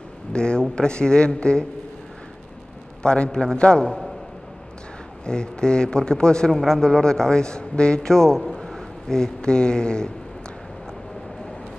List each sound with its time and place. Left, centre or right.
0.3 s speech: left
3.0 s speech: left
3.8 s a man's voice: centre
5.2 s a man's voice: left